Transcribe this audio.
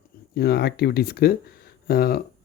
ஆக்டிவிட்டீஸ்க்கு.